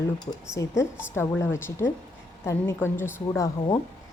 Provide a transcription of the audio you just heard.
உப்பு சேர்த்து ஸ்டவ்வில் வச்சுட்டு தண்ணி கொஞ்சம் சூடாகவும்.